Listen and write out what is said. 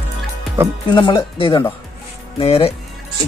അപ്പം ഇനി നമ്മൾ ഇതുണ്ടോ നേരെ.